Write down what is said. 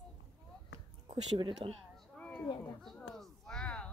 Of course you would have done. Yeah, definitely.